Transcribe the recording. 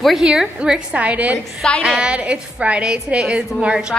We're here and we're excited. We're excited. And it's Friday. Today is March